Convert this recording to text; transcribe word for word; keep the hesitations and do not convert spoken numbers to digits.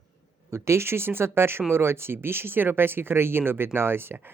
У тисяча сімсот першому році більшість європейських країн об'єдналися.